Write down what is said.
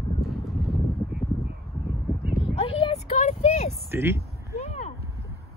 Oh, he has got a fish. Did he? Yeah.